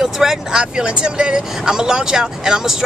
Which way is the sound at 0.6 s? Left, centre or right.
Right.